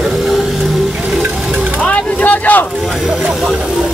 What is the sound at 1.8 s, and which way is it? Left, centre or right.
Vehicle, left.